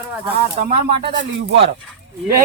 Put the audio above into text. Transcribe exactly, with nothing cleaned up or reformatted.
હા, તમારા માટે તો લીવ પર.